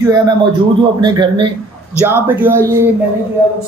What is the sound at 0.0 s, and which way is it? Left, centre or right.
Speech, centre.